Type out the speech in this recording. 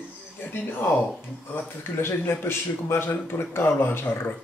Jätin auki. Mä ajattelin, että kyllä se siinä pysyy, kun mä sen tuonne kaulaan sarroin.